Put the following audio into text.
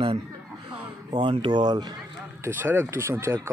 1 to all. تے سڑک تساں چیک۔